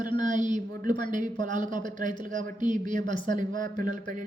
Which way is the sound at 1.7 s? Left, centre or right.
Right.